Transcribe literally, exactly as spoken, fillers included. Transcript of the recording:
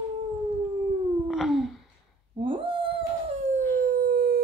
Ooh.